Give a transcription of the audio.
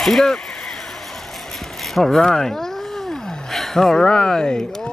Feet up. All right. All right.